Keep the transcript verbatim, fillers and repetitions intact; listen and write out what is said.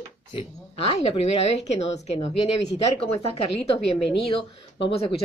Sí. Ah, es la primera vez que nos, que nos viene a visitar. ¿Cómo estás, Carlitos? Bienvenido. Vamos a escuchar.